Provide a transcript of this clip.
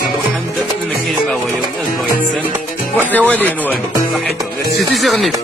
Muḥend, nekkini ma awal-iw ad dduɣ yid-sen. Muḥ Tawali. Ṣaḥitu. Si Tizi Ɣennif.